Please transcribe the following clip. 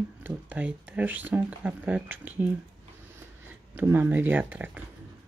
Tutaj też są klapeczki. Tu mamy wiatrak.